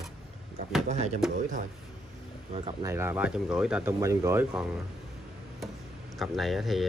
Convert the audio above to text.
Cặp này có 250 thôi. Rồi cặp này là 350, ta tung 350, còn cặp này thì.